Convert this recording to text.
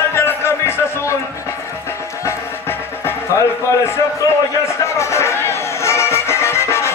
De la camisa azul. Al parecer todo ya estaba tranquilo.